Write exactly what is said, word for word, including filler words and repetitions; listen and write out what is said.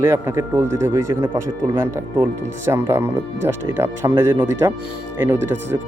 আপনাকে টোল দিতে হবে। এই যেখানে পাশে টোলম্যানটা টোল তুলতেছে, আমরা আমরা জাস্ট এটা সামনে যে নদীটা, এই নদীটা হচ্ছে।